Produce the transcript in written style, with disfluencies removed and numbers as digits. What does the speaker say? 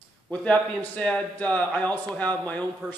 With that being said, I also have my own personal